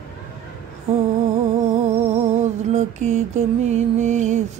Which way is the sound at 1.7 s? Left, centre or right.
Right.